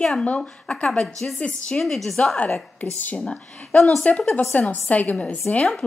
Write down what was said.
A mão, acaba desistindo e diz: ora, Cristina, eu não sei porque você não segue o meu exemplo.